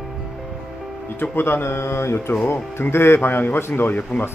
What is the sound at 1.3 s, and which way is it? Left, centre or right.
Speech, left.